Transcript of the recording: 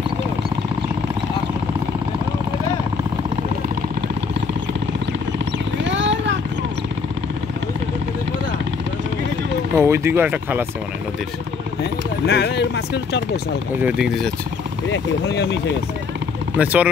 ও, ওই দিকেও একটা খাল আছে মনে হয় নদীর। হ্যাঁ, না, এর মাঝখানে চর পড়ছে হালকা। ওই যে ওই দিক দিয়ে যাচ্ছে। এটা একই, ওখানে গিয়ে মিশে গেছে। না, চর।